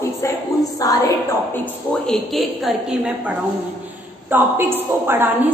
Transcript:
है, उन सारे टॉपिक्स को एक एक करके मैं पढ़ाऊंगी। टॉपिक्स को पढ़ाने।